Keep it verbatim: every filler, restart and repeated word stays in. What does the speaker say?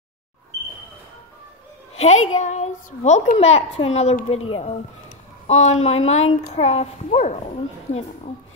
Hey guys, welcome back to another video on my Minecraft world, you know.